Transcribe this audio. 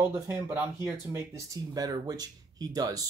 Of him, but I'm here to make this team better, which he does.